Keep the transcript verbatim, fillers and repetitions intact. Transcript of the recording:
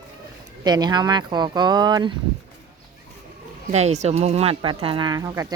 แต่นี่เฮามาขอก่อน ได้สมมุ่งมั่นปรารถนาเฮาก็จะ